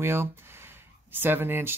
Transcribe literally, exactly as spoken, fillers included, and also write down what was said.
Wheel, seven inch.